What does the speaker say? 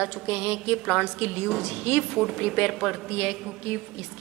चुके हैं कि प्लांट्स की लीव्स ही फूड प्रिपेयर करती है, क्योंकि इसके।